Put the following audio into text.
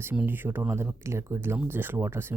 Cement রেশিওটা ওনাদের clear করে দিলাম যে আসলে ওয়াটার সিমেন্ট।